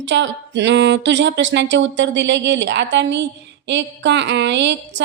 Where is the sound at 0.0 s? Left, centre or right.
Right.